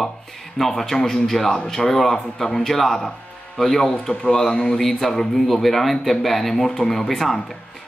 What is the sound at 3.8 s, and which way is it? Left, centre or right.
Speech, left.